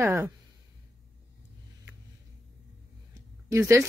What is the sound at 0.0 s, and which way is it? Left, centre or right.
Speech, right.